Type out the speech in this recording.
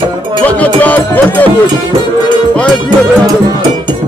Dwat nan dwat, goch nan goch. Pa gen griye ladan.